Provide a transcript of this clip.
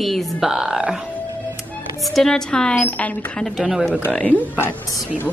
Bar. It's dinner time and we kind of don't know where we're going, but we will